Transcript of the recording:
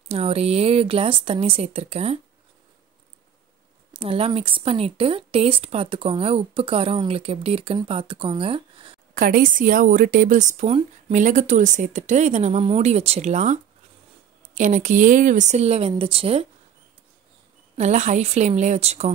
நான் ஒரு 7 கிளாஸ் தண்ணி சேர்த்துருக்கேன். நல்லா மிக்ஸ் பண்ணிவிட்டு டேஸ்ட் பார்த்துக்கோங்க. உப்பு காரம் உங்களுக்கு எப்படி இருக்குன்னு பார்த்துக்கோங்க. கடைசியாக 1 டேபிள் ஸ்பூன் மிளகுத்தூள் சேர்த்துட்டு இதை நம்ம மூடி வச்சிடலாம். எனக்கு 7 விசிலில் வெந்துச்சு. நல்லா ஹை ஃப்ளேம்லேயே வச்சுக்கோங்க.